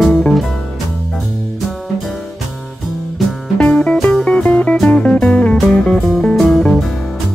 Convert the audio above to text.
(no speech)